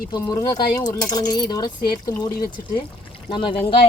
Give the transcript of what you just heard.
இப்போ முருங்கைக்காயும் உருளைக்கிழங்கையும் இதோட சேர்த்து மூடி வச்சுட்டு நம்ம வெங்காயம்.